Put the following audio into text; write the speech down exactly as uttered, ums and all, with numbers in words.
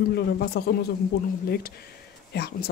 Oder was auch immer so auf dem Boden rumliegt. Ja, und